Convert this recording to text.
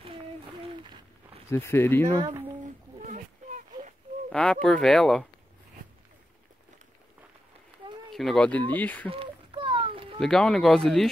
Zeferino. Ah, por vela, ó. Aqui um negócio de lixo. Legal um negócio de lixo.